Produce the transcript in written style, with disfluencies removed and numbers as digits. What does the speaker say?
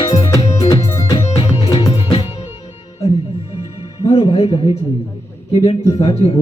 અરે, મારો ભાઈ કહે છે કે બેન, તું સાચું.